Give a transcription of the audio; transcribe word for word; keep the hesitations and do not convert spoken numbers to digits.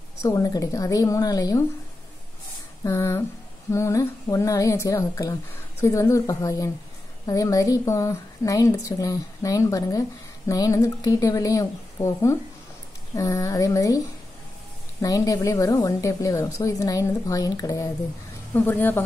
So ஒன்று கிடைக்கும். அதே மூணாலையும் மூணு ஒன்றாலையும் என்ன செய்யலாம், வகுக்கலாம். ஸோ இது வந்து ஒரு பகா எண். அதே மாதிரி இப்போ நைன் எடுத்துக்கோங்களேன். நைன் பாருங்கள், நைன் வந்து த்ரீ டேபிள்லேயும் போகும், அதே மாதிரி நைன் டேபிளே வரும், ஒன் டேபிளே வரும். ஸோ இது நைன் வந்து பகா எண் கிடையாது. இப்போ புரிஞ்சதா?